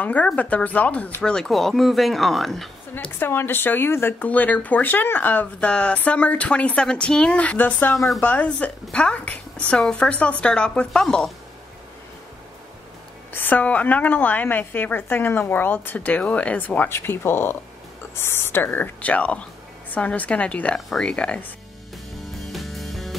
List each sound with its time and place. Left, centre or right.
0.0 s a woman's voice: left
1.3 s speech: centre
3.2 s speech: left
4.3 s a woman's voice: left
13.3 s a woman's voice: left
16.9 s a woman's voice: left; by 21.4 s centre
22.4 s music: centre